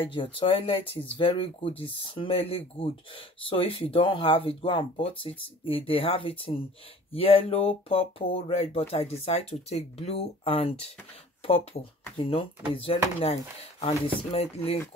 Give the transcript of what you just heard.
Your toilet is very good, it's smelly good. So if you don't have it, go and bought it. They have it in yellow, purple, red, but I decided to take blue and purple. You know, it's very nice and it's smelling.